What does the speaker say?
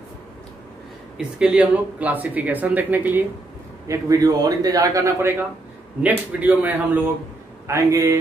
इसके लिए हम लोग क्लासिफिकेशन देखने के लिए एक वीडियो और इंतजार करना पड़ेगा। नेक्स्ट वीडियो में हम लोग आएंगे।